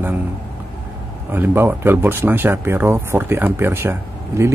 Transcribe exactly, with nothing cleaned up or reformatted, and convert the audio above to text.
Ng halimbawa, twelve volts lang siya pero forty ampere siya.